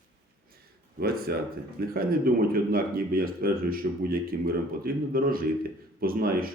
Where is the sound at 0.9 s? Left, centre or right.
Right.